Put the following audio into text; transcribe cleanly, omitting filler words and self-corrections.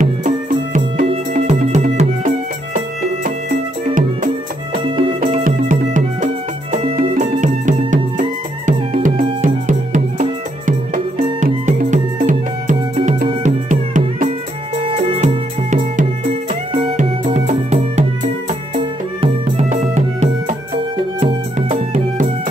(no speech)